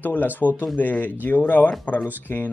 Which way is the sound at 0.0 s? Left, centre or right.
Left.